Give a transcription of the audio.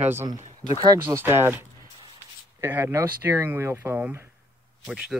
Because in the Craigslist ad, it had no steering wheel foam, which